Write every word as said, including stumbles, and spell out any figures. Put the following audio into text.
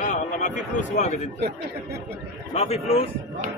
والله ما في فلوس واجد انت. ما في فلوس؟